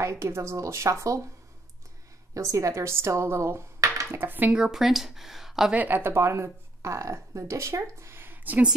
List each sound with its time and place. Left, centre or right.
0.0 s a woman's voice: right
2.3 s speech: right
4.1 s speech: right
4.5 s speech: centre
5.7 s speech: right